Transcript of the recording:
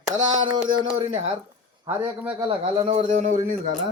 चला नवरदेव नवरीने हार हार एकमेकाला घाला, नवरदेव नवरीनीच घाला.